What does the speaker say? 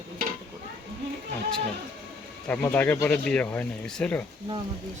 বিয়ে শাদী করে দেবো। আচ্ছা, তার মধ্যে আগে পরে বিয়ে হয় নাই, হয়েছিল? না, আমার বিয়ে।